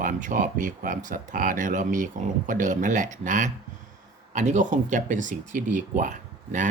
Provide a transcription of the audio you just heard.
ความชอบมีความศรัทธาในบารมีของหลวงพ่อเดิมนั่นแหละนะ อันนี้ก็คงจะเป็นสิ่งที่ดีกว่านะ